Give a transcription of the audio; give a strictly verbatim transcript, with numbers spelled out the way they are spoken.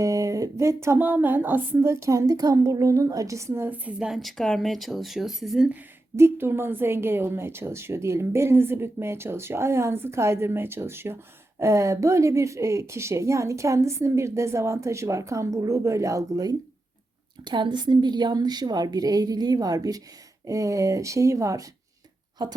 Ve tamamen aslında kendi kamburluğunun acısını sizden çıkarmaya çalışıyor. Sizin dik durmanıza engel olmaya çalışıyor diyelim. Belinizi bükmeye çalışıyor, ayağınızı kaydırmaya çalışıyor. Böyle bir kişi, yani kendisinin bir dezavantajı var. Kamburluğu böyle algılayın. Kendisinin bir yanlışı var, bir eğriliği var, bir şeyi var.